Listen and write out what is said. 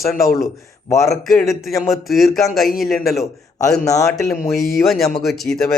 ഉണ്ടാവുള്ളൂ. വർക്ക് എടുത്ത് നമ്മൾ തീർക്കാൻ കഴിഞ്ഞില്ലുണ്ടല്ലോ, അത് നാട്ടിൽ മുഴുവൻ നമുക്ക് ചീത്ത.